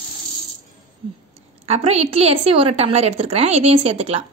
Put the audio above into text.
அப்புறம் இட்லி அரிசி ஒரு டம்ளர் எடுத்துருக்கிறேன், இதையும் சேர்த்துக்கலாம்.